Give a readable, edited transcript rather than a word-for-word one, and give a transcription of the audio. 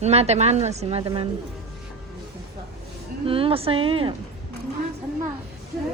มันมาแต่มันว่าสิมาแต่มัน บ่แซ่บ ฉันมา